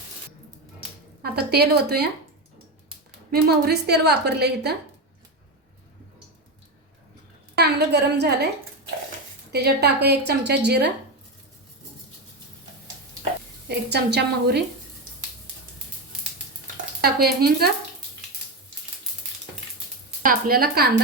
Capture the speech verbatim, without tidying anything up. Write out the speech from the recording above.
आता तेल ओतूया. मी मोहरीच तेल वापरले इथं. चांगलं गरम झालंय, त्याच्यात टाकूया एक चमचा जिरं, एक चमचा मोहरी, टाकूया हिंग. आपल्याला कांदा.